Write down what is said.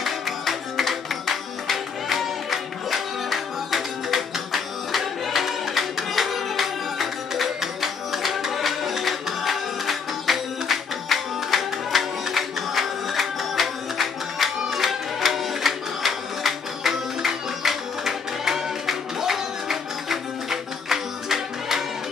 (no speech)